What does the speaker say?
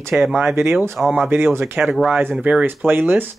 Tab My Videos. All my videos are categorized in various playlists.